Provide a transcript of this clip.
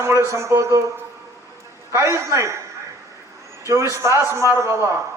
संपवतो? काहीच नाही. 24 तास मार बाबा.